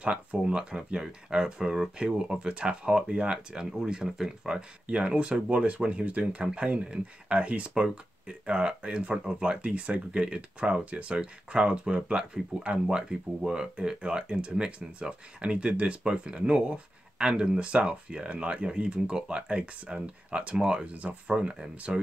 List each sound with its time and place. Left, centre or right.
0.0 s speech: right
20.8 s speech: right